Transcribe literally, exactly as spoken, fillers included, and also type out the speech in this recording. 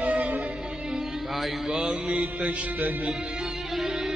فعظامي تشتهي.